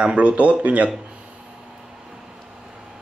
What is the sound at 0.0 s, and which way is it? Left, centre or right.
Speech, right.